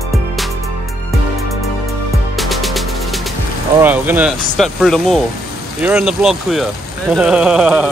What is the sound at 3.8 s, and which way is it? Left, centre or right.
Speech, centre.